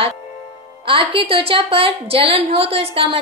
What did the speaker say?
आपकी त्वचा पर जलन हो तो इसका